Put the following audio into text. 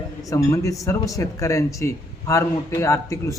संबंधित सर्व शेतकऱ्यांची फार मोठे आर्थिक नुकसान.